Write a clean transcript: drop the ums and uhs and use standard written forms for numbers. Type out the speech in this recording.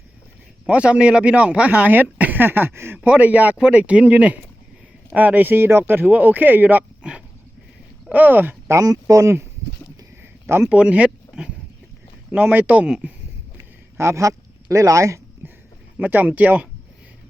พอส่ำนี้ละพี่น้อง พาหาเห็ด พอได้อยาก พอได้กินอยู่นี่ ได้สี่ดอกก็ถือว่าโอเคอยู่ดอก ตำป่น ตำป่นเห็ด หน่อไม้ต้ม หาผักหลายๆ มาจ้ำแจ่ว